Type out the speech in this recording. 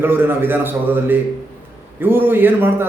ಬೆಂಗಳೂರಿನ ವಿಧಾನಸೌಧದಲ್ಲಿ. ಇವರು ಏನು ಮಾಡ್ತಾ